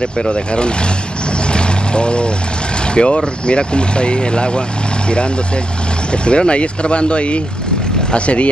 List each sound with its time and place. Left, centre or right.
0.2 s speech: left
1.5 s vehicle: left
2.9 s speech: left
6.2 s speech: left